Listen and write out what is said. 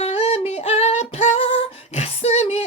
마음이 아파 가슴이.